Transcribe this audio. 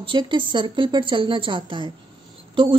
Object इस circle पर चलना चाहता है तो।